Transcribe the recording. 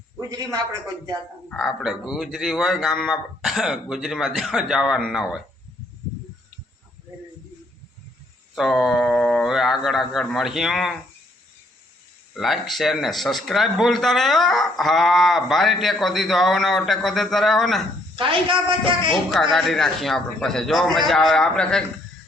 ગુજરીમાં આપણે કોઈ જાતા નથી. આપણે ગુજરી હોય ગામમાં, ગુજરીમાં જવાનું ન હોય. તો હવે આગળ આગળ મળ્યું. લાઈક, શેર ને સબસ્ક્રાઈબ ભૂલતા રહ્યો. હા, ભારે ટેકો દીધો, આવો નવો ટેકો દેતા રહ્યો ને. કઈ કા બચ્ચા કઈ. ભૂક્કા કાઢી નાખ્યું આપણે. પછી જો મજા આવે આપણે કંઈક.